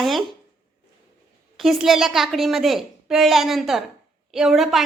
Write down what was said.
आहे. खिसलेल्या काकडीमध्ये पिळल्यानंतर एवढं पाणी.